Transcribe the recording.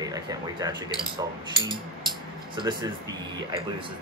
I can't wait to actually get installed in the machine. So this is the, I believe this is